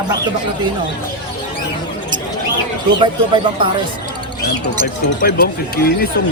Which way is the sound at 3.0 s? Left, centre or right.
Centre.